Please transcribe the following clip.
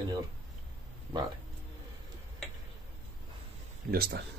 Señor. Vale. Ya está.